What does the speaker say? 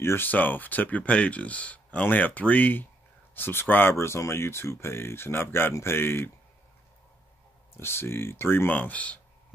yourself. Tip your pages. I only have 3 subscribers on my YouTube page, and I've gotten paid, let's see, 3 months.